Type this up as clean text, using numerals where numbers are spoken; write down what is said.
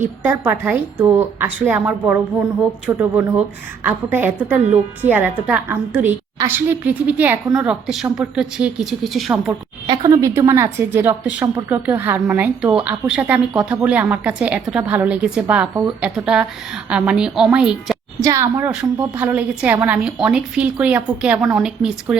ইফতার পাঠাই। তো আসলে আমার বড় বোন হোক ছোট বোন হোক, আপুটা এতটা লক্ষ্মী আর এতটা আন্তরিক। আসলে পৃথিবীতে এখনো রক্তের সম্পর্ক চেয়ে কিছু কিছু সম্পর্ক এখনো বিদ্যমান আছে যে রক্তের সম্পর্ককেও হার মানায়। তো আপুর সাথে আমি কথা বলে আমার কাছে এতটা ভালো লেগেছে বা আপু এতটা মানে অমায়িক, যা আমার অসম্ভব ভালো লেগেছে। এমন আমি অনেক ফিল করি আপুকে, এমন অনেক মিস করি।